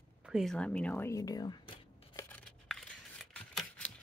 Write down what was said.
Please let me know what you do.